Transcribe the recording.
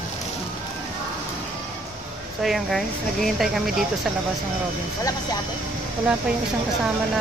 So ayan guys, naghihintay kami dito sa labas ng Robinson. Wala pa si ate? Wala pa yung isang kasama na.